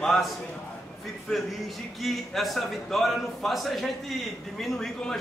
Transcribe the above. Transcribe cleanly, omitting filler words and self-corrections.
Máximo, fico feliz de que essa vitória não faça a gente diminuir como a